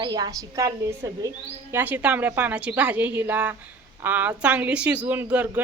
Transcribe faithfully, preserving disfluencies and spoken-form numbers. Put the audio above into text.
ही अशी काढली सगळी. ही अशी तांबड्या पानाची भाजी, हिला चांगली शिजवून गरगट.